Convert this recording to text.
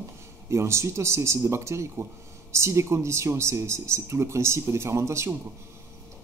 Et ensuite, c'est des bactéries, quoi. Si les conditions, c'est tout le principe des fermentations, quoi.